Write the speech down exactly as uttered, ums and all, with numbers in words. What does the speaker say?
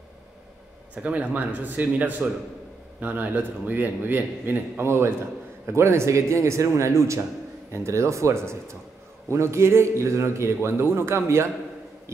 Sacame las manos, yo sé mirar solo. No, no, el otro, muy bien, muy bien. Viene, vamos de vuelta. Recuérdense que tiene que ser una lucha entre dos fuerzas esto. Uno quiere y el otro no quiere. Cuando uno cambia